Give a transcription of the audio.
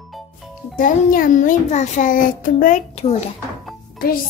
Então minha mãe vai fazer a cobertura.